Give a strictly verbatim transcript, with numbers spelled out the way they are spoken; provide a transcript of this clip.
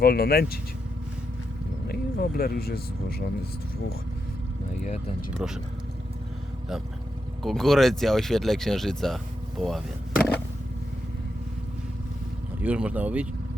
Wolno nęcić. No i wobler już jest złożony z dwóch na jeden. Dziękuję. Proszę. Tam. Konkurencja o świetle księżyca po ławie. Już można łowić?